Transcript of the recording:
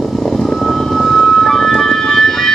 (no speech)